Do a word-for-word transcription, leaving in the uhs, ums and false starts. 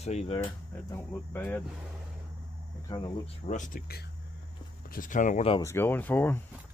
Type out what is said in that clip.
See there, that don't look bad. It kind of looks rustic, which is kind of what I was going for.